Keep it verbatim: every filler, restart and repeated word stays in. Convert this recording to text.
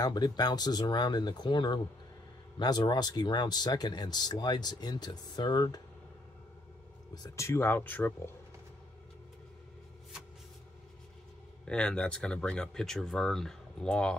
But it bounces around in the corner. Mazeroski rounds second and slides into third with a two-out triple. And that's going to bring up pitcher Vern Law.